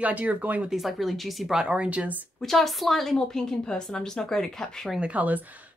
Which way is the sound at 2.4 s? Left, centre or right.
Centre.